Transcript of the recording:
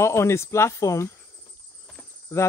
On his platform that.